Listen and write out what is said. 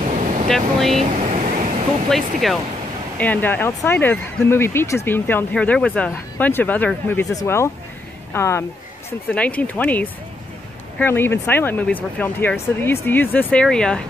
Definitely a cool place to go. And outside of the movie Beaches being filmed here, there was a bunch of other movies as well. Since the 1920s, apparently even silent movies were filmed here. So they used to use this area.